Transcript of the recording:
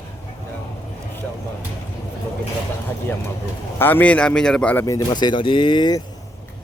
Dan insya-Allah semoga mendapat haji yang mabrur. Amin amin ya rabbal alamin. Terima kasih Tuan Haji.